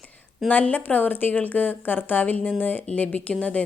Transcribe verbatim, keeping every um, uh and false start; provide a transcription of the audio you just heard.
നല്ല പ്രവൃത്തികൾക്ക് കർത്താവിൽ നിന്ന് ലഭിക്കുന്നതെന്തും.